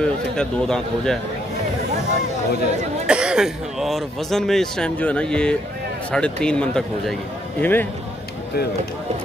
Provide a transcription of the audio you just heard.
हो सकता है दो दांत हो जाए। हो जाए। और वज़न में इस टाइम जो है ना ये 3.5 मन तक हो जाएगी। इवें।